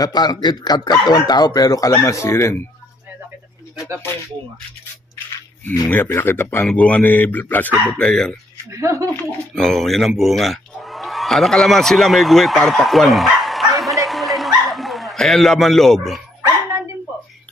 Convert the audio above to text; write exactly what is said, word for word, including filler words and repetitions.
Parang kat-kat ang tao pero kalamansi rin. Ito po yung bunga. Hmm, yeah, pinakita pa ang bunga ni basketball player. Oo, oh, yan ang bunga. Parang kalamansi lang may guhit, para pakwan. May balay kulay ng bunga. Ayan laman loob. Ganun lang din po.